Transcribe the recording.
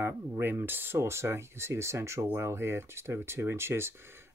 rimmed saucer. You can see the central well here, just over 2 inches.